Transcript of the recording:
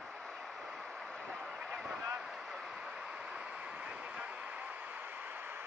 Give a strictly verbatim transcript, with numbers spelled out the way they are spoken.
Hay que acordar este camino.